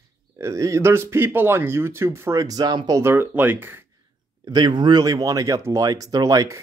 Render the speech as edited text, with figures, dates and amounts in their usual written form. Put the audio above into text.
There's people on YouTube, for example, they're like, they really want to get likes. They're like,